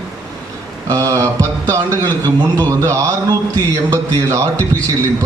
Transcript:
10 ஆண்டுகளுக்கு முன்பு வந்து 687 ஆர்டிஃபிஷியல்.